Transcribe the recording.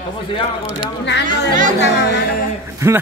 ¿Cómo se llama? ¿Cómo se llama? Nano de Boca.